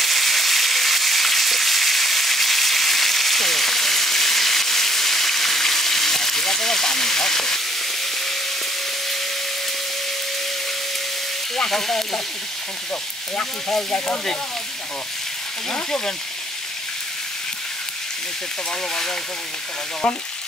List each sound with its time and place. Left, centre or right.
0.0 s frying: centre
11.5 s frying: centre
13.9 s speech: left